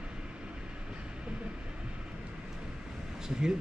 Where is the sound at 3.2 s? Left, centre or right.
Centre.